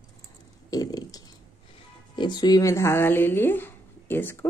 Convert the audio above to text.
ये देखिए, ये सुई में धागा ले लिए, इसको।